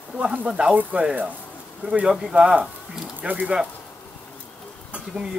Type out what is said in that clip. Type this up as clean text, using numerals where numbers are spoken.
또 한 번 나올 거예요. 그리고 여기가 지금 이